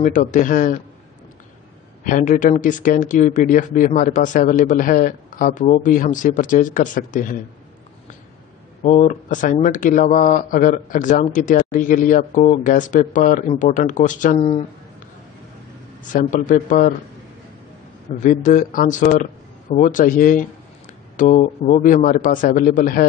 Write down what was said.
होते हैं। Hand written की स्कैन की हुई PDF भी हमारे पास अवेलेबल है, आप वो भी हमसे परचेज कर सकते हैं। और असाइनमेंट के अलावा अगर एग्ज़ाम की तैयारी के लिए आपको guess paper, important question, sample paper with answer वो चाहिए तो वो भी हमारे पास अवेलेबल है।